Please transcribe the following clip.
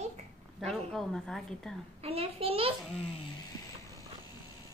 Dalu kau rumah sakit, ah. Ana finish.